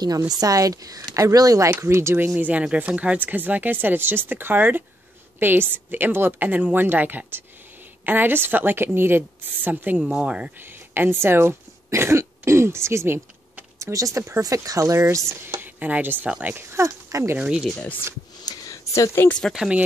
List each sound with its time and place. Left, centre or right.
0.4 s speech: right
2.1 s a woman's voice: right
9.9 s speech: right
10.6 s speech: right
13.7 s speech: right
14.2 s speech: right
15.6 s speech: right
16.7 s speech: right
18.7 s a sound: left
19.6 s speech: right